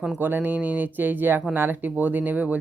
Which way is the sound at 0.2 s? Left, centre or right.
Right.